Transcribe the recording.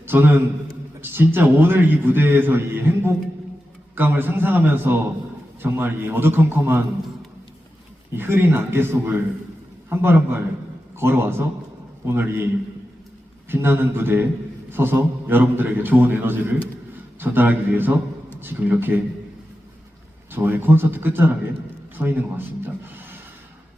저는 진짜 오늘 이 무대에서 이 행복감을 상상하면서 정말 이 어두컴컴한 이 흐린 안개 속을 한 발 한 발 걸어와서 오늘 이 빛나는 무대에 서서 여러분들에게 좋은 에너지를 전달하기 위해서 지금 이렇게 저의 콘서트 끝자락에 서 있는 것 같습니다.